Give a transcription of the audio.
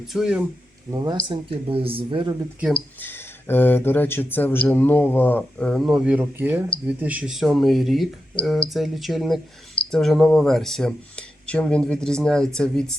Працює новесенький, без виробітки. До речі, це вже нові роки, 2007 рік цей лічильник. Це вже нова версія. Чим він відрізняється від